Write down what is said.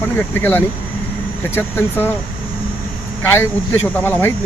पण व्यक्त केला नाही. त्याच्यात त्यांचं काय उद्देश होता मला माहीत नाही.